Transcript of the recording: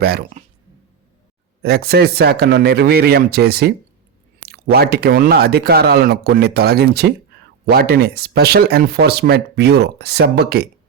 Excise శాఖను నిర్వీర్యం చేసి వాటికి ఉన్న అధికారాలను కొన్ని తొలగించి వాటిని special enforcement bureau సెబ్కి.